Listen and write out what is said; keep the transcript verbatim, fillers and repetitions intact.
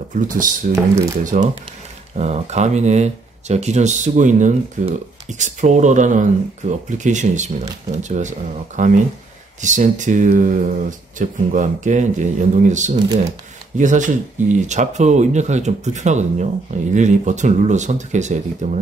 블루투스 연결이 돼서 어, 가민에 제가 기존 쓰고 있는 그 Explorer라는 그 어플리케이션이 있습니다. 제가 어, 가민 Descent 제품과 함께 이제 연동해서 쓰는데 이게 사실 이 좌표 입력하기 좀 불편하거든요. 일일이 버튼을 눌러서 선택해서 해야 되기 때문에.